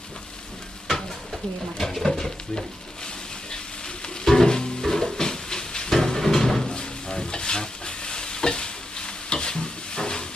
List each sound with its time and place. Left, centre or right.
0.9 s stir: centre
1.8 s a sound: centre
2.1 s stir: centre
4.4 s music: left
5.9 s a sound: centre
6.7 s stir: left